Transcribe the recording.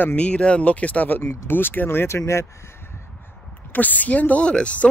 Mira lo que estaba buscando en el internet. Por $100.